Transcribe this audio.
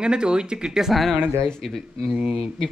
അങ്ങനെ ചോദിച്ച് കിട്ടിയ സാധനമാണ് ഗൈസ് ഇത്.